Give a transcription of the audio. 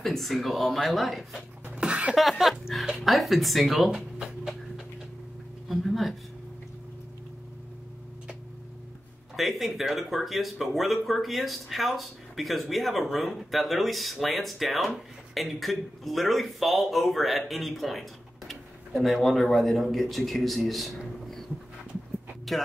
Been single all my life. I've been single all my life. They think they're the quirkiest, but we're the quirkiest house because we have a room that literally slants down and you could literally fall over at any point. And they wonder why they don't get jacuzzis.